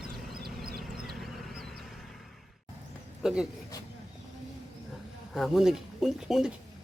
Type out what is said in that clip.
Okay, ముందుకి ముందుకి ముందుకి.